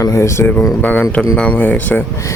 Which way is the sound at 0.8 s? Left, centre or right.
Left.